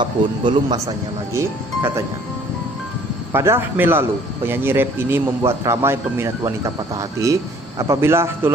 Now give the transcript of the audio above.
Pun belum masanya lagi, katanya. Pada Mei lalu, penyanyi rap ini membuat ramai peminat wanita patah hati apabila.